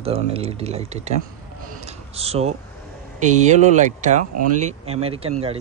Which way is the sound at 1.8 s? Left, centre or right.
Right.